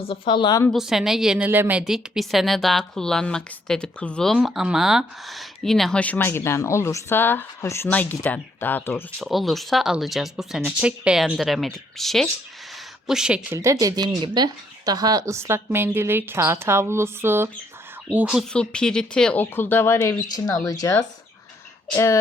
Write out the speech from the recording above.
Falan bu sene yenilemedik. Bir sene daha kullanmak istedi kuzum ama yine hoşuma giden olursa, hoşuna giden daha doğrusu olursa alacağız. Bu sene pek beğendiremedik bir şey. Bu şekilde dediğim gibi daha ıslak mendili, kağıt havlusu, uhusu, piriti okulda var, ev için alacağız.